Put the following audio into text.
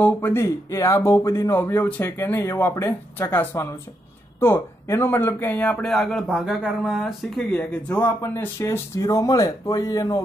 બહુપદી એ આ બહુપદીનો અવયવ છે કે નહીં એવું આપણે ચકાસવાનું છે. તો એનો મતલબ કે અહીંયા આપણે આગળ ભાગાકારમાં શીખી ગયા કે જો આપણને શેષ 0 મળે તો એ એનો